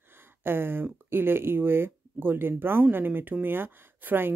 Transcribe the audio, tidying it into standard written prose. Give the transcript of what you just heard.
ile iwe golden brown, na nimetumia frying.